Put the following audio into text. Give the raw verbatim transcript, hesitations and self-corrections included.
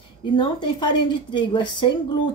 E não tem farinha de trigo, é sem glúten.